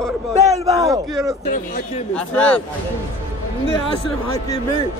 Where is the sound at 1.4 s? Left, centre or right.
Left.